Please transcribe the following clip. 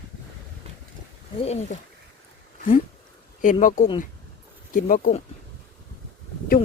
เฮ้ย อันนี้ก็ หึ เห็นบ่กุ้ง กินบ่กุ้ง จุ้ง